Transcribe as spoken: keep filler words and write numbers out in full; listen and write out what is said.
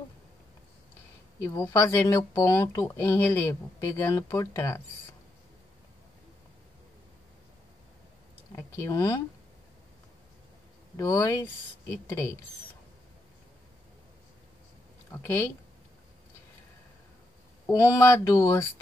E vou fazer meu ponto em relevo, pegando por trás. Aqui um, dois e três, ok? Uma, duas,